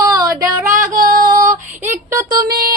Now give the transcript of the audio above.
দেওরা গো, একটু তুমি।